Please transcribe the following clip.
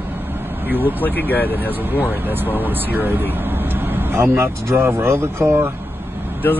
You look like a guy that has a warrant. That's why I want to see your ID. I'm not the driver of the car. Doesn't.